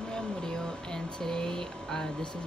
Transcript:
Maria Murillo, and today this is